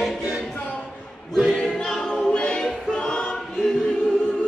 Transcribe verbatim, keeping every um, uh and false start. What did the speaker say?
When I'm away from you.